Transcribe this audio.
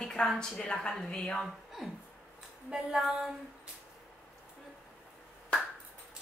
Crunchy della Calveo. Bella.